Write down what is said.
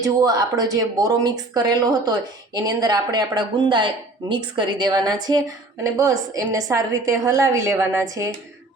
જુઓ, આપણો જે બોરો મિક્સ કરેલો હતો એની અંદર આપણે આપણા ગુંદા મિક્સ કરી દેવાના છે અને બસ એમને સારી રીતે હલાવી લેવાના છે.